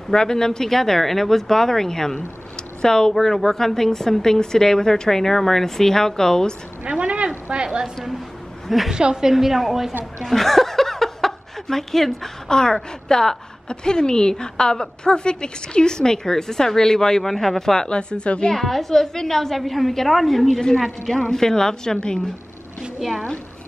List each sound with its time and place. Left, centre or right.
0.1 s a woman's voice: left
0.7 s a woman's voice: centre
5.2 s a woman's voice: centre
6.8 s a sound: right
7.5 s a sound: right
8.6 s a woman's voice: centre
10.3 s chuckle: centre
11.7 s a woman's voice: centre
12.4 s a woman's voice: left
17.8 s speech: left
18.5 s a woman's voice: centre
21.2 s a woman's voice: centre